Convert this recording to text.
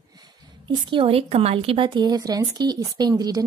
इसकी और एक कमाल की बात यह है फ्रेंड्स कि इस पे इंग्रेडिएंट